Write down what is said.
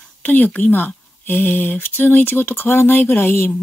とにかく今、普通のいちごと変わらないぐらい。